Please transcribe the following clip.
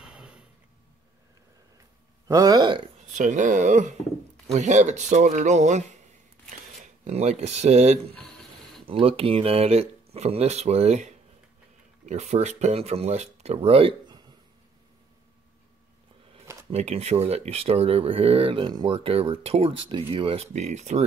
Alright, so now we have it soldered on. And like I said, looking at it from this way, your first pin from left to right, making sure that you start over here, then work over towards the USB 3.